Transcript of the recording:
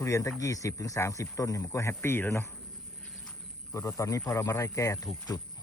ทุเรียนตั้ง20ถึง30 ต้นเนี่ยมันก็ happy แล้วเนาะ ตัวตอนนี้พอเรามาไล่แก้ถูกจุด